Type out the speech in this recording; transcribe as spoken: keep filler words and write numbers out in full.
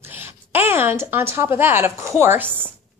And on top of that, of course,